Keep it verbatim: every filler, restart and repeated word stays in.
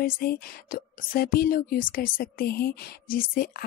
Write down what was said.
है तो सभी लोग यूज़ कर सकते हैं, जिससे।